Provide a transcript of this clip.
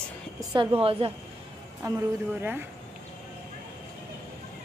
इस साल बहुत ज़्यादा अमरूद हो रहा है।